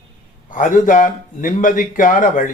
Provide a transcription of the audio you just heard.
அதுதான் நிம்மதிக்கான வழி.